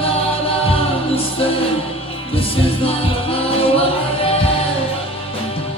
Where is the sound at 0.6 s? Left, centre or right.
Centre.